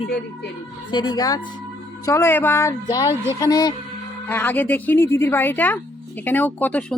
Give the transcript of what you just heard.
Cherry গাছ। চলো এবার যার যেখানে আগে দেখিনি দিদির বাড়িটা, এখানেও কত সুন্দর।